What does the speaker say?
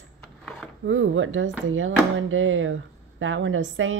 Ooh, what does the yellow one do? That one does sand.